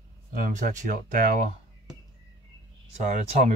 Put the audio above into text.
It's actually like Dour. So they told me.